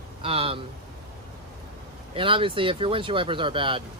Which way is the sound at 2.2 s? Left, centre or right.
Centre.